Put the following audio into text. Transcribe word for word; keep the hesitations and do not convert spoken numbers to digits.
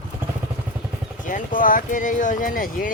જેનકો હાકી રહ્યો છે ને ઝીણી.